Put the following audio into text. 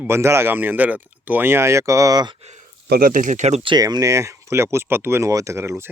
બંધાળા ગામની અંદર. તો અહીંયા એક પ્રગતિશીલ ખેડૂત છે, એમને ફૂલે પુષ્પા તુવેરનું વાવેતર કરેલું છે.